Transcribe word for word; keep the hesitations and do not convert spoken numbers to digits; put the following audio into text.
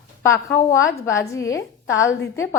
পাখাওয়াজ বাজিয়ে তাল দিতে।